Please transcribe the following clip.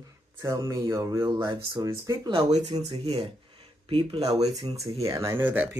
Tell me your real life stories. People are waiting to hear. People are waiting to hear. And I know that people.